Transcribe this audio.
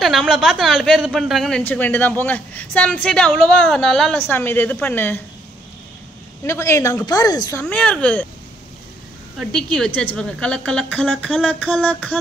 நம்மளை பார்த்து 4 பேர் இது பண்ணுறாங்கன்னு நினச்சிக்க வேண்டியதான் போங்க. சாம் சைடு அவ்வளோவா நல்லா இல்லை சாமி, இது இது பண்ணு இன்னும் கொஞ்சம். ஏய் அங்கே பாரு, செம்மையாக இருக்கு. டிக்கி வச்சாச்சு பாருங்க. கல கல கல கல கல கல.